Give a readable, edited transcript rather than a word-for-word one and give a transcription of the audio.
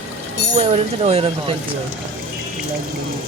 ওই ওই ওই রকম।